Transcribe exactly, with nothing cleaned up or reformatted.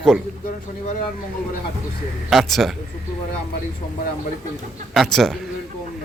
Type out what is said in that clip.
Call. শুধু ধরেন শনিবারে আর মঙ্গলবারে হাট করছি আর কি। আচ্ছা। তো শুক্রবারে আমবাড়ি, সোমবারে আমবাড়ি করি। আচ্ছা। ধরেন কম।